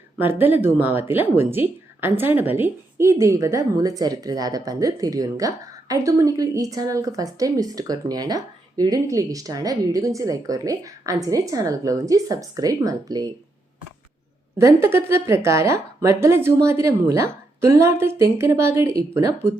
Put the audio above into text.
ಮರ್ದಲ ಧೂಮಾವತಿಲ ಒಂಜಿ. ಅಂಚಾಣ ಬಲಿ ಈ ದೈವದ ಮೂಲ ಚರಿತ್ರೆದಾದ ಪಂದ್ ತೆರಿಯೊನ್ಗ. ಐಡ್ದು ನಿಕ್ಲು ಈ ಚಾನಲ್ಗೆ first time visit ಕೊರ್ಪಿನಿಯಾಂಡ, video ನಿಕ್ಲಿಗೆ ಇಷ್ಟ ಆಂಡ ವಿಡಿಯೋಗೊಂಜಿ ಲೈಕ್ ಕೊರ್ಲೆ, ಅಂಚನೆ ಚಾನಲ್ಗ್ಲ ಒಂಜಿ ಸಬ್ಸ್ಕ್ರೈಬ್ ಮಲ್ಪ್ಲೆ. ದಂತಕಥದ ಪ್ರಕಾರ ಮರ್ದಲ ಜೂಮಾದಿರ ಮೂಲ ತುಳುನಾಡ್ದ ತೆಂಕನ ಬಾಗಡ್ ಇಪ್ಪುನ.